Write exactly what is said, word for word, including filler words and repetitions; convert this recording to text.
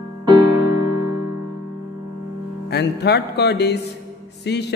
And third chord is C.